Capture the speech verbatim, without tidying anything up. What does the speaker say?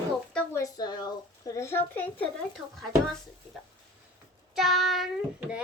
없다고 했어요. 그래서 페인트를 더 가져왔습니다. 짠! 네.